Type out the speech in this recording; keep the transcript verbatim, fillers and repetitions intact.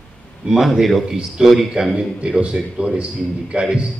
Más de lo que históricamente los sectores sindicales.